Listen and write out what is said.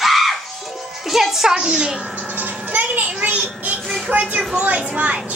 The cat's talking to me. Megan, it records your voice. Watch.